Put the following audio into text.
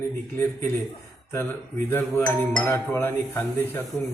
Declare केले तर विदर्भ आणि मराठवाडा आणि खानदेशातून.